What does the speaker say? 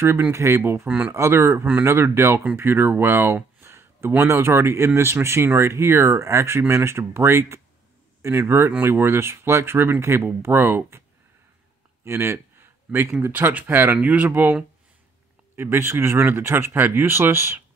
Ribbon cable from another Dell computer. Well, the one that was already in this machine right here actually managed to break inadvertently, where this flex ribbon cable broke in it, making the touchpad unusable. It basically just rendered the touchpad useless.